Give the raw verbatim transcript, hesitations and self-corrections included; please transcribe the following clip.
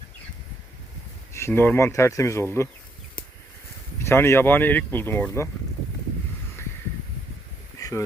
Şimdi orman tertemiz oldu. Bir tane yabani erik buldum orada. Şöyle.